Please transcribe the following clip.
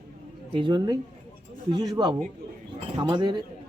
এই জন্যেই পীযূষবাবু আমাদের।